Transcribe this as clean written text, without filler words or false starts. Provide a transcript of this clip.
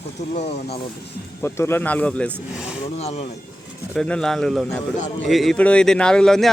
కొత్తూరులో నాలుగో ప్లేస్. కొత్తూరులో నాలుగో ప్లేస్. రెండు నాలుగులో ఉన్నాయి. రెండు నాలుగులో ఉన్నాయి. ఇప్పుడు ఇది నాలుగులో ఉంది.